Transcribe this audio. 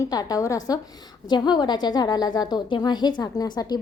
ताटावर असं जेव्हा वडाच्या झाडाला जातो तेव्हा हे झाकण्यासाठी.